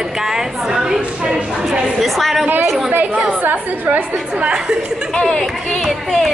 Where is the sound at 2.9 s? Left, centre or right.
Right.